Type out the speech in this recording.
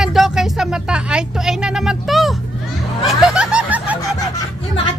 Ando kay sa mata. Ay, to ay na naman to. Yung.